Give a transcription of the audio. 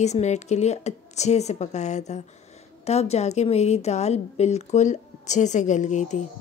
Minute के लिए अच्छे से पकाया था, तब जाके मेरी दाल बिल्कुल अच्छे से गल गई थी।